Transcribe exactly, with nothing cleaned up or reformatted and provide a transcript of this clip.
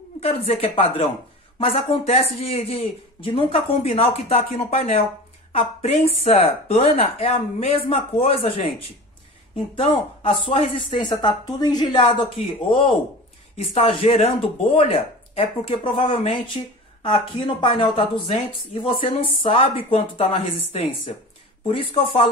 Não quero dizer que é padrão, mas acontece de, de, de nunca combinar o que está aqui no painel. A prensa plana é a mesma coisa, gente. Então, a sua resistência está tudo engilhado aqui ou está gerando bolha, é porque provavelmente aqui no painel está duzentos e você não sabe quanto está na resistência. Por isso que eu falo.